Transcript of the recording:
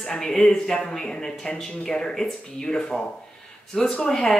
I mean, it is definitely an attention getter. It's beautiful. So let's go ahead.